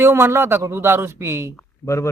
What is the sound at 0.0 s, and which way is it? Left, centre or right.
Speech, right.